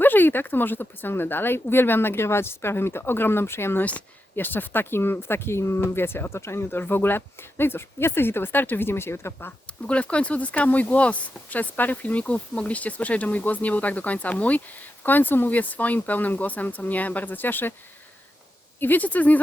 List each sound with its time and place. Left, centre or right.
0.0 s speech: left
9.8 s speech: centre; by 17.7 s left
18.8 s speech: left